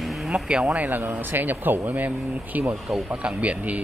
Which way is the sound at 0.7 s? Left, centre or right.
Right.